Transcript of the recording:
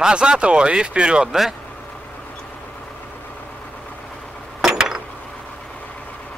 Назад его и вперед, да?